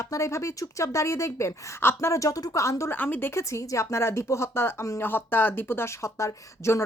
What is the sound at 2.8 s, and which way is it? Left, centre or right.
Speech, left.